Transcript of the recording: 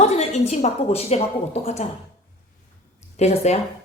나머지는 인칭 바꾸고 시제 바꾸고 똑같잖아. 되셨어요?